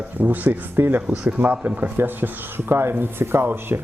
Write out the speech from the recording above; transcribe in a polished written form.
В усіх стилях, у всіх напрямках. Я ще шукаю, мені цікаво ще.